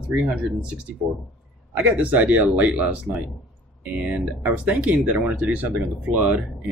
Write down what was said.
364. I got this idea late last night, and I was thinking that I wanted to do something on the flood.